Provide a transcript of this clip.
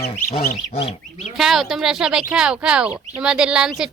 খাও তোমরা সবাই, খাও খাও, তোমাদের লাঞ্চের।